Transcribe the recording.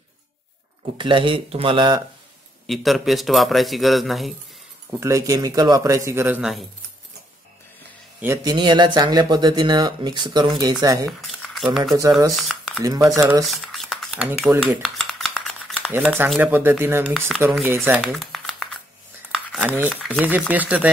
कुठल्याही तुम्हाला इतर पेस्ट वापरायची गरज नाही, कुठलंही केमिकल वापरायची गरज नाही. या तिन्ही याला चांगल्या पद्धतीनं मिक्स करून घ्यायचं आहे. टोमॅटोचा रस, लिंबाचा रस आणि कोलगेट याला चांगल्या पद्धतीनं मिक्स करून घ्यायचं आहे. आणि हे जे पेस्ट तयार